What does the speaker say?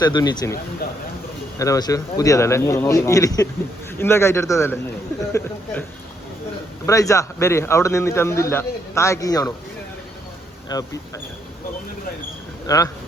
തുന്നിച്ചിനി അല്ല മാഷ്, പുതിയതല്ലേ? ഇന്നൊക്കെ ആയിട്ട് എടുത്തതല്ലേ? ബ്രൈജാ ബരി അവിടെ നിന്നിട്ട് എന്തില്ല താഴേക്ക്. ആ.